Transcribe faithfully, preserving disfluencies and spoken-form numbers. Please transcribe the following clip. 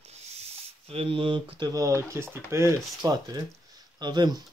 Avem uh, câteva chestii pe spate. Avem.